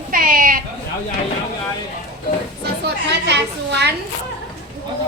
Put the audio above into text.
8 ยาวใหญ่ยาวใหญ่ สดๆมาจากสวน